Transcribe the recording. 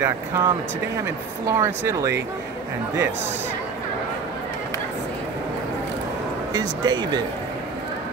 Com. Today I'm in Florence, Italy, and this is David.